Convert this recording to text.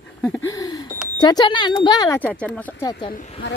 Jajan anu, Mbah, lah jajan, masuk jajan. Mari.